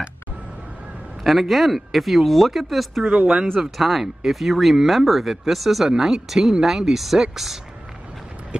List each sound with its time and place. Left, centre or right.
1.2 s speech: centre
3.1 s speech: right
3.7 s speech: centre